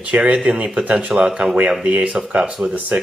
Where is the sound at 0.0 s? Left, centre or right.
Right.